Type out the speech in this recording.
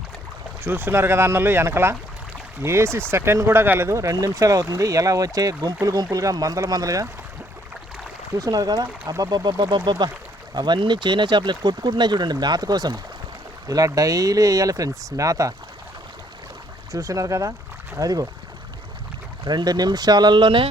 చూస్తున్నారు కదా అన్నలు, వెనకల వేసి సెకండ్ కూడా కాలేదు, 2 నిమిషాలు అవుతుంది. ఎలా వచ్చాయి గుంపులు గుంపులుగా, మందలు మందలుగా చూస్తున్నారు కదా. అబ్బబ్బబ్బబ్బబ్బబ్బా, అవన్నీ చైనా చేపలు కొట్టుకుంటున్నాయి చూడండి మేత కోసం. ఇలా డైలీ వేయాలి ఫ్రెండ్స్ మేత. చూస్తున్నారు కదా, అదిగో 2 నిమిషాలలోనే.